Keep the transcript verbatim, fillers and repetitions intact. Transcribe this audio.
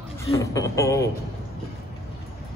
Oh.